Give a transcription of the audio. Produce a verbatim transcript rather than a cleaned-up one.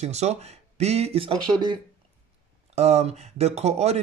So B is actually um, the coordinate.